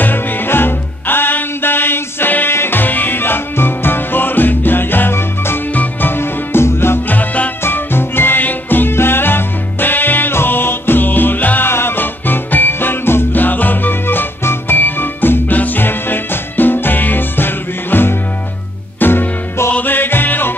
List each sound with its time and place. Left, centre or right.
0.0 s music: left
7.1 s music: left
7.6 s music: left